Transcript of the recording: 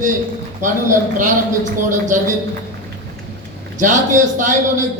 పనులను ప్రారంభించుకోవడం జరిగింది. జాతీయ స్థాయిలోనే.